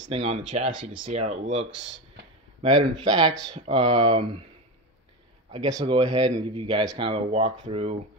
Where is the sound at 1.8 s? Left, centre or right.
Right.